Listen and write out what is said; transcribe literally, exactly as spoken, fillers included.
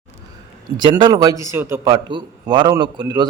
General వైద్య సేవతో పాటు వారంలో కొన్ని రోజులు.